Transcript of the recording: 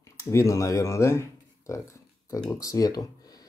Видно, наверное, да? Так, как бы к свету.